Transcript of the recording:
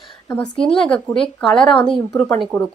நம்ம ஸ்கின்ல இருக்கக்கூடிய கலரை வந்து இம்ப்ரூவ் பண்ணி கொடுக்கும்.